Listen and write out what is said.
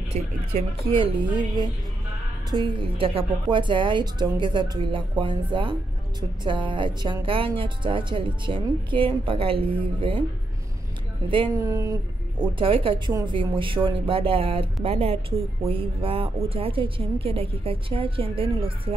Ichemkie liive. Tui litakapokuwa tayari, tutaongeza tui la kwanza, tutachanganya, tutaacha lichemke mpaka liive. Then utaweka chumvi mwishoni. Baada ya tui kuiva, utaacha ichemke dakika chache and then.